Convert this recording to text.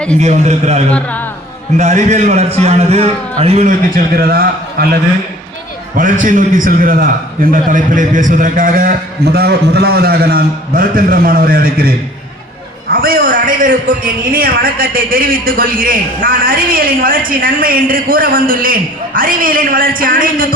இங்கே வந்திருக்கிறார்கள். இந்த அறிவியல் வளர்ச்சியானது அழிவு நோக்கி செல்கிறதா அல்லது வளர்ச்சியை நோக்கி செல்கிறதா என்ற தலைப்பிலே பேசுவதற்காக முதலாவதாக நான் பரத் என்ற மாணவரை அழைக்கிறேன். அவையோர் அனைவருக்கும் என் இனிய வணக்கத்தை தெரிவித்துக் கொள்கிறேன். நான் அறிவியலின் வளர்ச்சி நன்மை என்று கூற வந்துள்ளேன். அறிவியலின் வளர்ச்சி அனைத்து